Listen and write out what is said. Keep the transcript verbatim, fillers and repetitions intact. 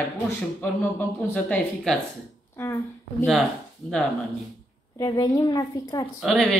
Pun și pe urmă îmi pun să tai ficață. Ah, bine. Da, da, mami. Revenim la ficață. Revenim.